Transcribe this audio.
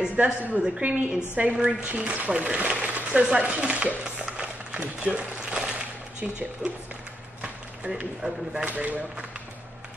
It's dusted with a creamy and savory cheese flavor. So it's like cheese chips. Cheese chips. Cheese chip. Oops. I didn't open the bag very well.